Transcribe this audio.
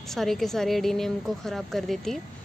सारे के सारे एडीनियम को ख़राब कर देती।